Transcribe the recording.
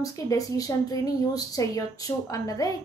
Decision ట్రీని use చేయొచ్చు అన్నదే.